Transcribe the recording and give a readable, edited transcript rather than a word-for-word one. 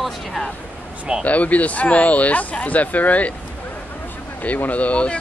You have? Small. That would be the smallest. Right, okay. Does that fit right? Okay, one of those.